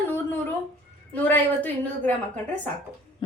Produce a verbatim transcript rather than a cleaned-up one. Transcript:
ನೂರ್ ನೂರು, ನೂರೈವತ್ತು, ಇನ್ನೂರು ಗ್ರಾಮ್ ಹಾಕೊಂಡ್ರೆ ಸಾಕು.